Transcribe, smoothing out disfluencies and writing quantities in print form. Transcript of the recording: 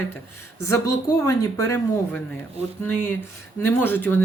Заблоковані перемовини. От не можуть вони.